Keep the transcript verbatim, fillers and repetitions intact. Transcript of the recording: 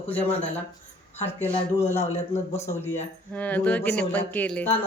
पूजा मांडायला हार केला, डोळं लावल्यात, नथ बसवली या. डोळं हा, दोघींनी पण बसवल्यात. केले. कानात.